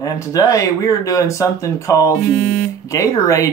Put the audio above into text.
And today we are doing something called the Gatorade.